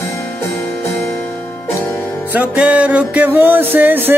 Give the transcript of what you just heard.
Só quero que você.